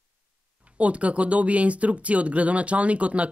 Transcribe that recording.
Откако добија инструкција од градоначалникот на